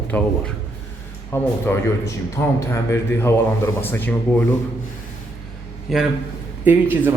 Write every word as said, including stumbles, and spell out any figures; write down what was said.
Otağı var. Hamam otağı gördüyünüz kimi tam təmirli, havalandırmasına kimi qoyulub. Yəni evin ikinci.